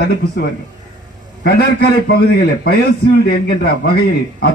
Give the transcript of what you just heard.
தடுப்பு சுவர்கள் கடற்கரை பகுதிகளை பயோஷீல்டு என்கின்ற வகையில்.